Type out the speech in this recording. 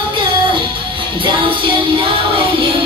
Good. Don't you know when you